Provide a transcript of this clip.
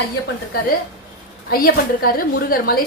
ஐயப்பன் இருக்காரு, ஐயப்பன் இருக்காரு, முருகர்.